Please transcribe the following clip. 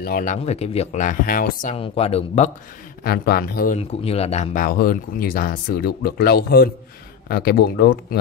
Lo lắng về cái việc là hao xăng qua đường bấc, an toàn hơn cũng như là đảm bảo hơn cũng như là sử dụng được lâu hơn. Cái buồng đốt.